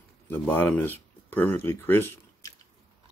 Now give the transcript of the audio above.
The bottom is perfectly crisp.